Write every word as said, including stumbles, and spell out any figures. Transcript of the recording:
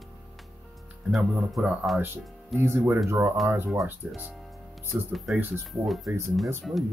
And now we're gonna put our eye shape. Easy way to draw eyes, watch this. Since the face is forward facing this way, you're